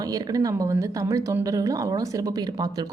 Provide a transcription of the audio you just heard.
ஏற்கனவே நம்ம வந்து தமிழ் தொண்டர்களும் அவரோட சிறப்பு பேர் பார்த்துருக்கோம்.